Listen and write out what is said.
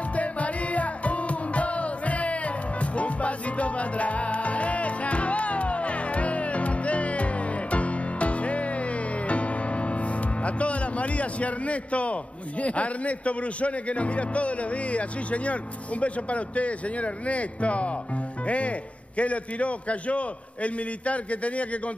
María, 1, 2, 3, un pasito para atrás. ¡Esa! Sí. A todas las Marías y a Ernesto, a Ernesto Bruzzone, que nos mira todos los días. Sí, señor. Un beso para usted, señor Ernesto. Que lo tiró, cayó el militar que tenía que